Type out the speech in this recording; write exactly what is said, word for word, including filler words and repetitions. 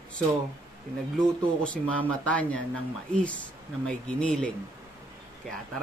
So, pinagluto ko si Mama Tanya ng mais na may giniling. Kaya tara.